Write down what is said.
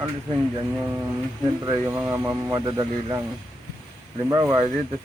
Alisin dyan yung, siyempre, yung mga madadali lang. Halimbawa, dito.